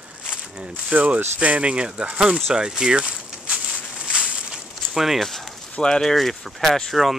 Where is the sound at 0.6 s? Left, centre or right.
Right.